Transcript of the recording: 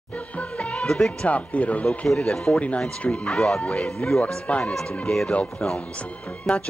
The Big Top Theater, located at 49th Street and Broadway, New York's finest in gay adult films. Not